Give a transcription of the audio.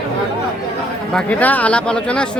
বাকিটা আলাপ আলোচনা।